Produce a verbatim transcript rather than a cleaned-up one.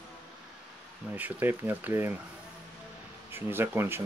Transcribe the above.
Но еще тейп не отклеен. Еще не закончен.